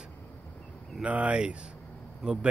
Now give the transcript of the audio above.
Nice. Little